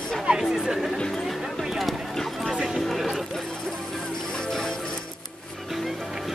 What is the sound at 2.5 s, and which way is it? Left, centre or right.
Music, centre.